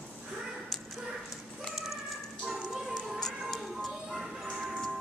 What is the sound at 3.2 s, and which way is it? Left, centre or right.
Music, centre.